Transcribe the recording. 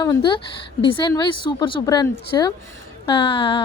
வந்து design wise super சூப்பராக இருந்துச்சு.